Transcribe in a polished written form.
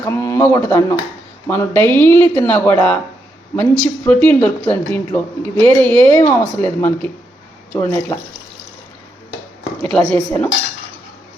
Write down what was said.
కమ్మగా ఉంటుంది అన్నం. మనం డైలీ తిన్నా కూడా మంచి ప్రోటీన్ దొరుకుతుంది దీంట్లో. ఇంక వేరే ఏం అవసరం లేదు మనకి. చూడండి ఇట్లా చేశాను.